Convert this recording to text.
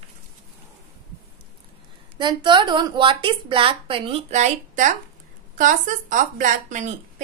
Then third one, what is black money? Write the causes of black money.